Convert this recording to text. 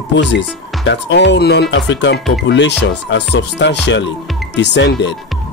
Proposes that all non-African populations are substantially descended.